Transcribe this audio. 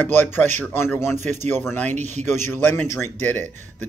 Blood pressure under 150 over 90. He goes, your lemon drink did it. The